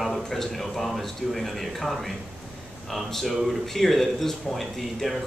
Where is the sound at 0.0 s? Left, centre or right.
Centre.